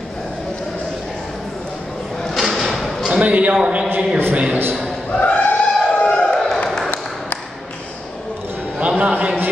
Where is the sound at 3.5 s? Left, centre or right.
Centre.